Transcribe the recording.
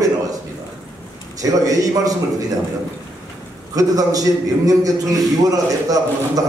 나와 있습니다. 제가 왜 이 말씀을 드리냐면 그때 당시에 명령계통이 이원화됐다 뭐 한다.